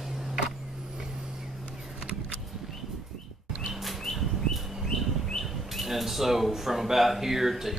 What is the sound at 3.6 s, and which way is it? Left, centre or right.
Bird, centre.